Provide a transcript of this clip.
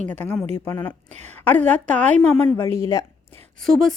நீங்கள் தாங்க முடிவு பண்ணணும். அடுத்ததாக தாய்மாமன் வழியில் சுப.